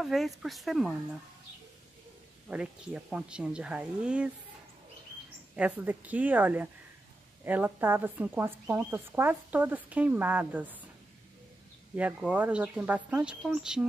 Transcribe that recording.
Vez por semana. Olha aqui a pontinha de raiz. Essa daqui, olha, ela tava assim com as pontas quase todas queimadas. E agora já tem bastante pontinha.